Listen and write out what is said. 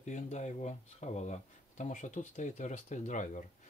Винда его схавала, потому что тут стоит RST драйвер.